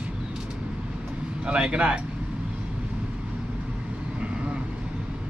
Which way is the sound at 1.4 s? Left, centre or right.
Centre.